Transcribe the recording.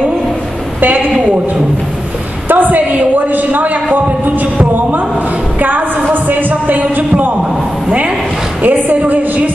Um, pegue do outro. Então seria o original e a cópia do diploma, caso vocês já tenham o diploma, né? Esse seria o registro.